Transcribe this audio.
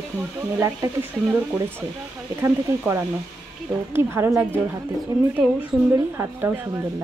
Nail আর্টটা কি সুন্দর করেছে, এখান থেকেই করানো। তো কি ভালো লাগছে ওর হাতে, এমনিতেও সুন্দরী, হাতটাও সুন্দর।